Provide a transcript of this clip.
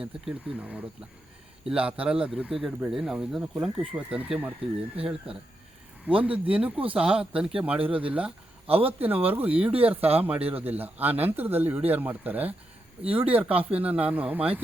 ಅಂತ ಕೇಳ್ತೀವಿ ನಾವು ಅವ್ರ ಹತ್ರ. ಇಲ್ಲ, ಆ ಥರ ಎಲ್ಲ ಧೃತಿಗೆಡಬೇಡಿ, ನಾವು ಇದನ್ನು ಕೂಲಂಕುಷವಾಗಿ ತನಿಖೆ ಮಾಡ್ತೀವಿ ಅಂತ ಹೇಳ್ತಾರೆ. ಒಂದು ದಿನಕ್ಕೂ ಸಹ ತನಿಖೆ ಮಾಡಿರೋದಿಲ್ಲ. ಅವತ್ತಿನವರೆಗೂ UDR ಸಹ ಮಾಡಿರೋದಿಲ್ಲ. ಆ ನಂತರದಲ್ಲಿ UDR ಮಾಡ್ತಾರೆ. UDR ಕಾಪಿಯನ್ನು ನಾನು ಮಾಹಿತಿ.